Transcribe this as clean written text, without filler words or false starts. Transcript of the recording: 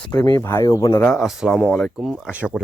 প্রেমী ভাই ও বোনেরা, আসসালামু আলাইকুম। আশা করি।